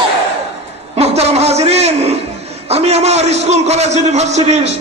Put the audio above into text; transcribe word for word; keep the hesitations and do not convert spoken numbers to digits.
মোহতারাম হাজিরিন, আমি আমার স্কুল, কলেজ, ইউনিভার্সিটির।